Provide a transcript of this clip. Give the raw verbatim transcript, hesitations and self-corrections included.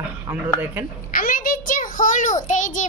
আমরা দেখেন আমরা দিচ্ছি হলুদ, এই যে।